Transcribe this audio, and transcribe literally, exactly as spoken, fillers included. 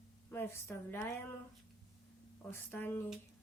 Ми вставляємо останній.